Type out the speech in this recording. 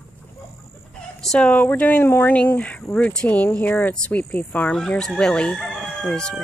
So we're doing the morning routine here at Sweetpea Farm. Here's Willie, who's